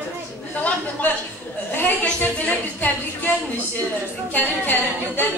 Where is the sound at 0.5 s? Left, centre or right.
Left.